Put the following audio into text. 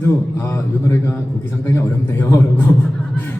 아, 이 노래가 곡이 상당히 어렵네요 라고.